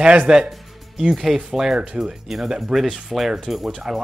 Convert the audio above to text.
It has that UK flair to it, you know, that British flair to it, which I